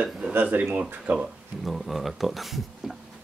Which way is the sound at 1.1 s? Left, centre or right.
Right.